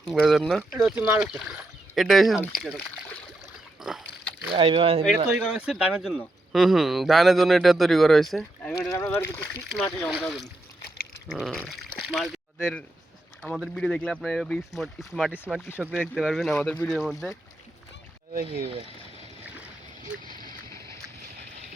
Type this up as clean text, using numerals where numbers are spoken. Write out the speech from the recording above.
বোঝেন না? এটা হচ্ছে মালটা। এটা হচ্ছে এটা তৈরি করা হয়েছে ধানের জন্য। হুম হুম ধানের জন্য এটা তৈরি করা হয়েছে। এখন এটা আমরা ব্যবহার করতেছি মাটি জমা করার জন্য। মালটি। আমাদের আমাদের ভিডিও দেখলে আপনারা এভাবে smart smart smart কৃষকদের দেখতে পারবেন আমাদের ভিডিওর মধ্যে। কি?